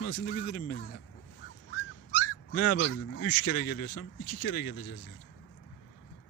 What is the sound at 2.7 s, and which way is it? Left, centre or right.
Speech, left.